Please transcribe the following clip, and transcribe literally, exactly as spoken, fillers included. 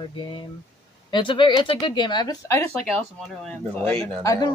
Game. It's a very, it's a good game. I just, I just like Alice in Wonderland. You've been waiting so I've been, I've on that been.